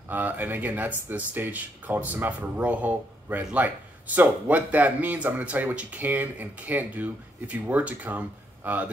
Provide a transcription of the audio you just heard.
And again, that's the stage called Semáforo Rojo, red light. So what that means, I'm going to tell you what you can and can't do if you were to come.